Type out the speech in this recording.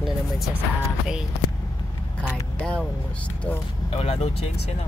Na naman siya sa akin. Card daw, gusto. Eh, wala daw change yan.